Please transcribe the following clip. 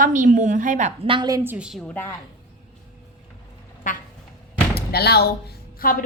ก็มีมุมให้แบบนั่งเล่นชิวๆได้ ไป เดี๋ยวเราเข้าไปดู